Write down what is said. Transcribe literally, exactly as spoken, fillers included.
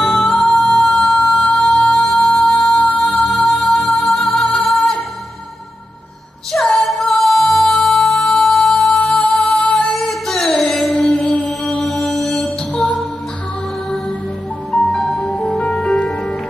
Trên ngôi tình thoát thai.